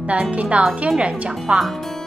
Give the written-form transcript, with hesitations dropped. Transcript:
能听到天人讲话。